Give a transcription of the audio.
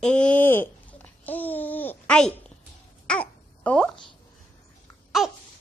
A I O. I.